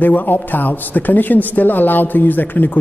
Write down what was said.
They were opt-outs. The clinician's still allowed to use their clinical